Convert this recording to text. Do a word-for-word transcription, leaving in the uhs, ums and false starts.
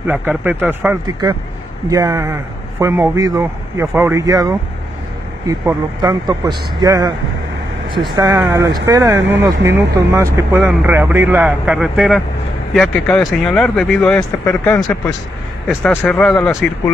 La carpeta asfáltica ya fue movido, ya fue orillado y por lo tanto pues ya se está a la espera en unos minutos más que puedan reabrir la carretera, ya que cabe señalar, debido a este percance pues está cerrada la circulación.